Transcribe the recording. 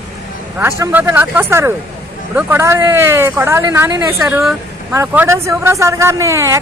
రాష్ట్రం పోతే లాక్కొస్తారు. ఇప్పుడు కొడాలి నాని వేశారు, మన కోడెల శివప్రసాద్ గారిని.